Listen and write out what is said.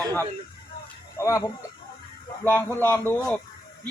ครับ เพราะว่าผม ลองทดลองดู